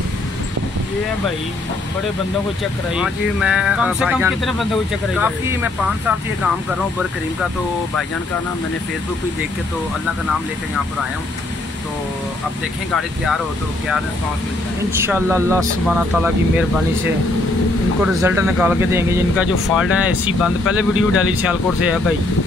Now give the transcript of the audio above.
ये है भाई, बड़े बंदों को चेक कराइए। हाँ जी, मैं कम से कम कितने बंदों को चेक कराइए? काफ़ी, मैं 5 साल से ये काम कर रहा हूँ उबर करीम का। तो भाईजान का ना मैंने फेसबुक पे देख के तो अल्लाह का नाम लेकर यहाँ पर आया हूँ। तो अब देखें गाड़ी तैयार हो तो क्या रिस्पॉन्स मिलता है। इंशाअल्लाह अल्लाह सुब्हाना तआला की मेहरबानी से इनको रिज़ल्ट निकाल के देंगे। जिनका जो फॉल्ट है एसी बंद, पहले वीडियो डाली सियालकोट से है भाई।